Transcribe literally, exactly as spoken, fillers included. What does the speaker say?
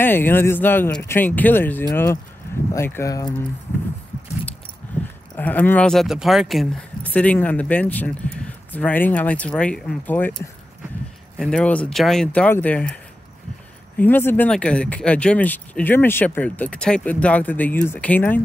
You know, these dogs are trained killers, you know. Like, um, I remember I was at the park and sitting on the bench and was writing. I like to write. I'm a poet. And there was a giant dog there. He must have been like a, a German, a German Shepherd, the type of dog that they use, the canine.